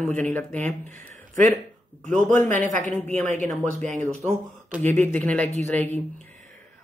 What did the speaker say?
मुझे नहीं लगते हैं। फिर global manufacturing PMI के नंबर्स भी आएंगे दोस्तों, तो ये भी एक देखने लायक चीज़ रहेगी।